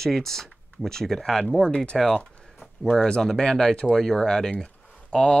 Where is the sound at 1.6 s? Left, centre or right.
Centre.